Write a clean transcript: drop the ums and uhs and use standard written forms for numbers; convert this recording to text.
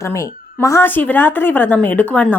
മാത്രമേ മഹാശിവരാത്രി വ്രതം എടുക്കുവാൻ.